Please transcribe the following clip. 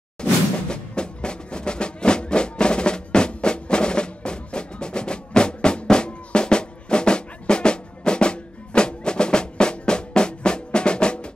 (no speech)